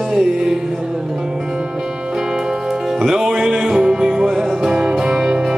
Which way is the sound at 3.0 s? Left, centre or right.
Centre.